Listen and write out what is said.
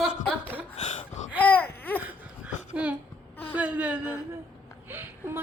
응. 왜? 엄마.